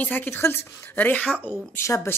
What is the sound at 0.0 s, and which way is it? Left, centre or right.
Speech, left.